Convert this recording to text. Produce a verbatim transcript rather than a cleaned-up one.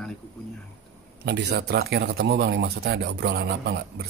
Kukunya. Nah, di saat terakhir ketemu Bang, nih maksudnya ada obrolan apa nggak?